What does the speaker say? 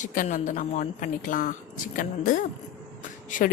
Chicken வந்து நம்ம on பண்ணிக்கலாம். சிக்கன் வந்து.